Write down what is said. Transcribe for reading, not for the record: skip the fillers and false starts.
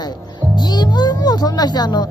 自分もそんなして。